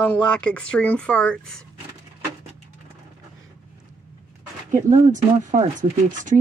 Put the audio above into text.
Unlock extreme farts. Get loads more farts with the extreme.